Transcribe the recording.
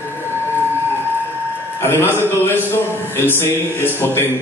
Además de todo esto, el SAIL es potente.